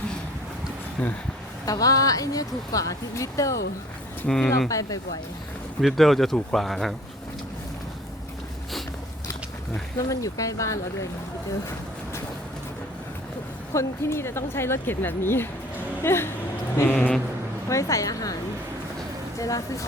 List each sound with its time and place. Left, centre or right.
1.6 s speech: left
4.3 s speech: centre
4.7 s speech: left
5.8 s speech: centre
10.0 s speech: left
13.7 s speech: left
16.9 s speech: centre
17.7 s speech: left
19.4 s speech: left